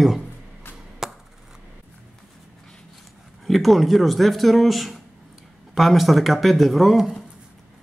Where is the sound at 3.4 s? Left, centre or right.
Centre.